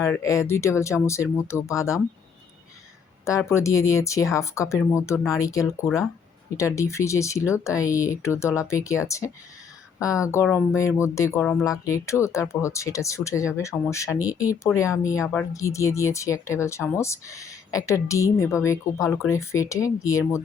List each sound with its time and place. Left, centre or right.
0.0 s speech: centre
3.2 s speech: centre